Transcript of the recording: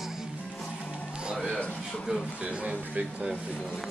Oh yeah, she'll go big time if you go like.